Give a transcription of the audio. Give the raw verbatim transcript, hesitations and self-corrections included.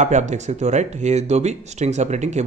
पे आप देख सकते हो, राइट, ये दो भी string separating cable.